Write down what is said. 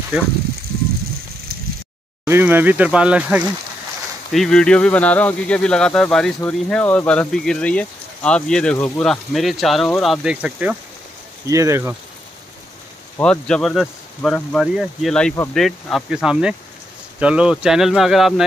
अभी मैं भी तिरपाल लगा के ये वीडियो भी बना रहा हूँ क्योंकि अभी लगातार बारिश हो रही है और बर्फ़ भी गिर रही है। आप ये देखो पूरा मेरे चारों ओर आप देख सकते हो, ये देखो बहुत ज़बरदस्त बर्फ़बारी है। ये लाइव अपडेट आपके सामने। चलो चैनल में अगर आप नए